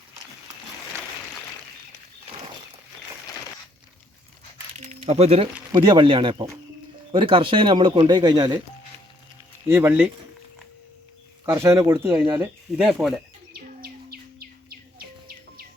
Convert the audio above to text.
അപ്പോൾ ഇതൊരു പുതിയ വള്ളിയാണ്. ഇപ്പം ഒരു കർഷകനെ നമ്മൾ കൊണ്ടുപോയി കഴിഞ്ഞാൽ ഈ വള്ളി കർഷകന് കൊടുത്തു കഴിഞ്ഞാൽ ഇതേപോലെ.